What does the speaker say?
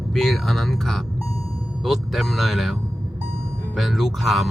บิลอันนั้นครับ รถเต็มเลยแล้ว เป็นลูกค้า。